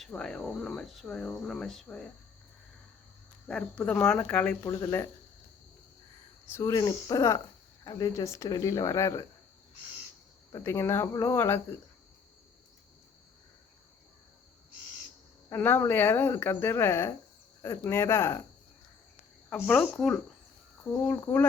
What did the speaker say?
சிவாய, ஓம் நம சிவாய, ஓம் நம சிவாய. அற்புதமான காலை பொழுதில் சூரியன் இப்போ தான் அப்படியே ஜஸ்ட்டு வெளியில் வராரு. பார்த்திங்கன்னா அவ்வளோ அழகு. அண்ணாமலையார் அதுக்கு அதிர அதுக்கு நேராக அவ்வளோ கூல் கூல் கூலாக.